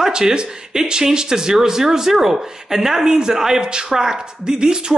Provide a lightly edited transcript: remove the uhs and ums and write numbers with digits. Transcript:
Touches, it changed to 0, 0, 0. And that means that I have tracked, these two